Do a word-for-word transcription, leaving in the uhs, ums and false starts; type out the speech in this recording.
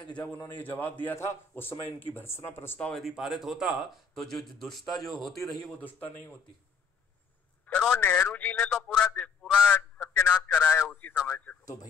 कि जब उन्होंने ये जवाब दिया था उस समय इनकी भर्त्सना प्रस्ताव यदि पारित होता तो जो दुष्टता जो होती रही वो दुष्टता नहीं होती। चलो, नेहरू जी ने तो पूरा पूरा सत्यानाश कराया उसी समय से। तो।